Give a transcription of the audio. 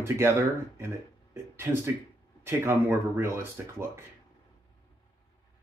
Together, and it tends to take on more of a realistic look.